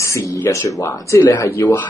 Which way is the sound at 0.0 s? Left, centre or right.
Left.